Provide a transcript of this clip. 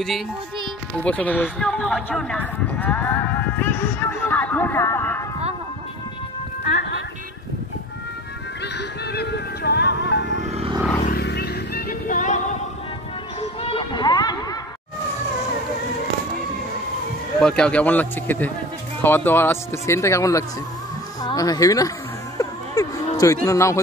বুঝি উপাসনা বলছি। বল কেমন লাগছে খেতে? খাবার দাবার আসছে, সেন্টটা কেমন লাগছে? হেভি না? চৈতন্য নাম।